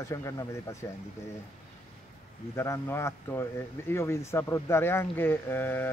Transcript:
Anche a nome dei pazienti che vi daranno atto, e io vi saprò dare anche.